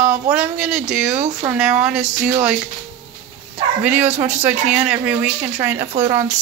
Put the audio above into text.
What I'm gonna do from now on is do like video as much as I can every week and try and upload on